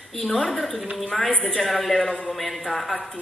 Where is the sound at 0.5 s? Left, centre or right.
Centre.